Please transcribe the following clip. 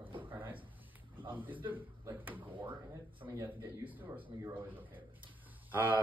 Crown Heights. Is the gore in it something you have to get used to, or something you're always okay with?